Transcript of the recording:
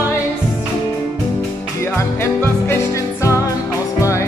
Dir an etwas echt den Zahn ausbeißt.